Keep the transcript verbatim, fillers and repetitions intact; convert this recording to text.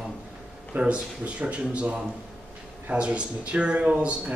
There's restrictions on hazardous materials.